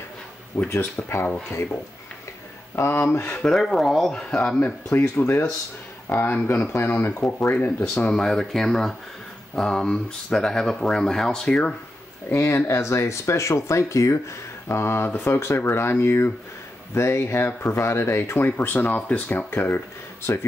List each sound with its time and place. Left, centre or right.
0.5 s speech: left
2.7 s speech: left
3.4 s speech: centre
4.6 s speech: left
5.0 s speech: left
8.1 s speech: centre
12.4 s speech: left
14.7 s speech: left
19.3 s speech: left